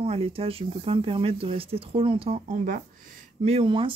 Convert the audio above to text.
À l'étage, je ne peux pas me permettre de rester trop longtemps en bas, mais au moins.